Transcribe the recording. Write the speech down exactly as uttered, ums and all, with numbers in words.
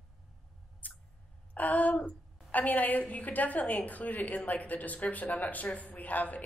Um, I mean, I you could definitely include it in like the description. I'm not sure if we have.